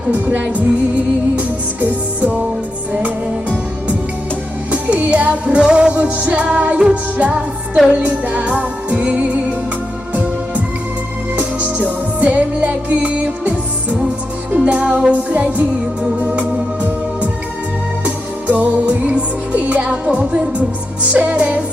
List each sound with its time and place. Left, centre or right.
0.1 s music: right
4.7 s music: right
11.3 s music: right
16.2 s organ: right
18.0 s music: right